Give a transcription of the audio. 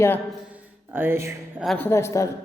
Ya arkadaşlar.